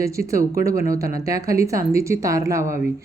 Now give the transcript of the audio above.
चौकट बनवताना त्याखाली चांदीची तार लावावी.